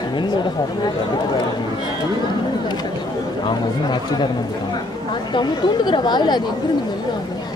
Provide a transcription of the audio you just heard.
மென்னோட சாப்பிடுறது அவங்க வந்து நச்சு தான் இருக்காங்க. தூண்டுகிற வாயில அது எங்கிருந்து மெல்லுவாங்க?